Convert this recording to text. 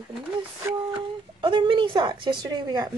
Open this one. Oh, they're mini socks. Yesterday we got